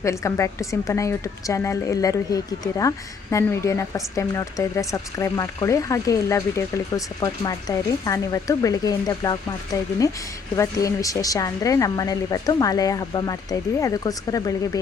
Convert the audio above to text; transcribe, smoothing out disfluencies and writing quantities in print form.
Welcome back to Simpana YouTube channel. ಎಲ್ಲರೂ ಹೇಗಿದ್ದೀರಾ? ನನ್ನ ವಿಡಿಯೋನ ಫಸ್ಟ್ ಟೈಮ್ ನೋಡ್ತಾ ಇದ್ದರೆ ಸಬ್ಸ್ಕ್ರೈಬ್ ಮಾಡ್ಕೊಳ್ಳಿ, ಹಾಗೆ ಎಲ್ಲ ವಿಡಿಯೋಗಳಿಗೂ ಸಪೋರ್ಟ್ ಮಾಡ್ತಾಯಿರಿ. ನಾನಿವತ್ತು ಬೆಳಗ್ಗೆಯಿಂದ ಬ್ಲಾಗ್ ಮಾಡ್ತಾಯಿದ್ದೀನಿ. ಇವತ್ತು ಏನು ವಿಶೇಷ ಅಂದರೆ, ನಮ್ಮನೇಲಿ ಇವತ್ತು ಮಾಲೆಯ ಹಬ್ಬ ಮಾಡ್ತಾಯಿದ್ದೀವಿ. ಅದಕ್ಕೋಸ್ಕರ ಬೆಳಗ್ಗೆ.